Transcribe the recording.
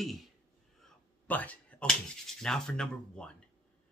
But, okay, now for number one.